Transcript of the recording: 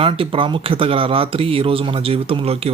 అలాంటి ప్రాముఖ్యత గల రాత్రి ఈరోజు మన జీవితంలోకి.